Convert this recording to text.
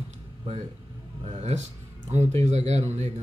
But that's the only things I got on that gun.